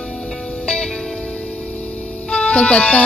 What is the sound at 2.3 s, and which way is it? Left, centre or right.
Music, left.